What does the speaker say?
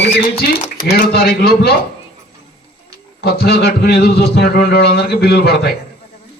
1 నుంచి 7వ తారీఖు లోపల కొత్తగా కట్టుకుని ఎదురు చూస్తున్నటువంటి వాళ్ళందరికీ బిల్లులు పడతాయి.